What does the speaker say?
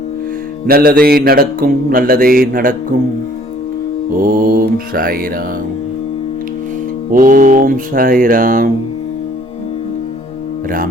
நல்லதே நடக்கும், நல்லதே நடக்கும். ஓம் சாய்ராம், ஓம் சாய்ராம். ராம்.